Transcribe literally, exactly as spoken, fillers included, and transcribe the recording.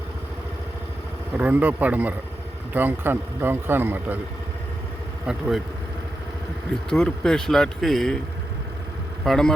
రెండో పడమర డొంక డొంక అనమాట అది అటువైపు. ఇప్పుడు ఈ తూర్పు పేషలాటికి పడమర.